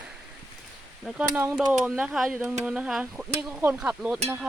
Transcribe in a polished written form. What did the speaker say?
แล้วก็น้องโดมนะคะ อยู่ตรงนู้นนะคะ นี่ก็คนขับรถนะคะ